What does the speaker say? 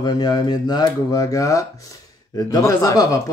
Miałem jednak, uwaga. Dobra No tak. zabawa.